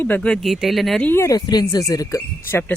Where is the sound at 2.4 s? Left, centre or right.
Left.